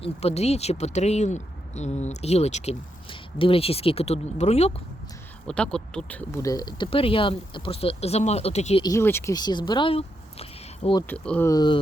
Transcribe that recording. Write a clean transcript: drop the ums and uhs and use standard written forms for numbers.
По дві чи по три гілочки. Дивлячись, скільки тут бруньок, отак от тут буде. Тепер я просто от ці гілочки всі збираю. От,